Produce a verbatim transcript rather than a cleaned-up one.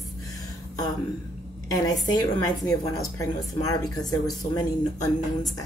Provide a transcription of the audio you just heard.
Um, and I say it reminds me of when I was pregnant with Samara because there were so many unknowns.